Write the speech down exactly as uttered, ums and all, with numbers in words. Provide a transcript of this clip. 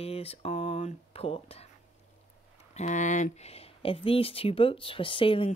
Is on port. And if these two boats were sailing